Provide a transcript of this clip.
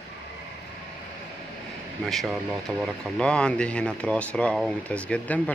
ما شاء الله تبارك الله. عندي هنا تراس رائع وممتاز جدا.